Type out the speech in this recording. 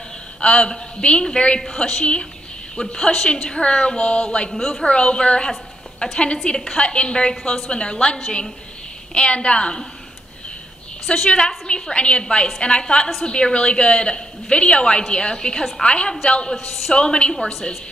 Of being very pushy, would push into her, will like move her over, has a tendency to cut in very close when they're lunging. And so she was asking me for any advice, and I thought this would be a really good video idea because I have dealt with so many horses.